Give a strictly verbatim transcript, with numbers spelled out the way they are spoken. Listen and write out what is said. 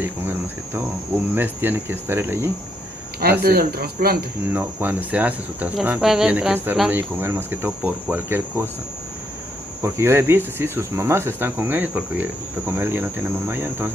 Con él más que todo. Un mes tiene que estar él allí. Antes del trasplante. No, cuando se hace su trasplante, tiene que estar uno allí con él más que todo por cualquier cosa. Porque yo he visto, sí, sus mamás están con ellos, porque como él ya no tiene mamá ya, entonces.